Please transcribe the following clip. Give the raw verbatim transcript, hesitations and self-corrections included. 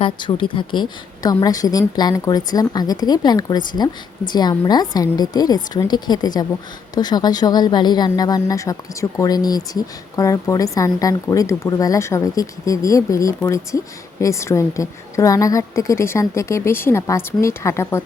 কাজ ছুটি থাকে। তো আমরা সেদিন প্ল্যান করেছিলাম, আগে থেকেই প্ল্যান করেছিলাম যে আমরা সানডেতে রেস্টুরেন্টে খেতে যাব। তো সকাল সকাল বাড়ির রান্নাবান্না সব কিছু করে নিয়েছি। করার পরে স্নান টান করে দুপুরবেলা সবাইকে খেতে দিয়ে বেরিয়ে পড়েছি রেস্টুরেন্টে। তো রানাঘাট থেকে স্টেশন থেকে বেশি না, পাঁচ মিনিট হাঁটা পথ।